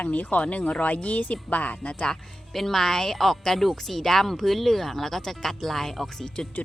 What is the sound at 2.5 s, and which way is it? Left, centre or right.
Speech, centre.